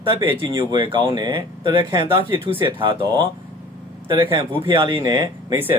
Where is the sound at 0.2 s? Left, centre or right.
Centre.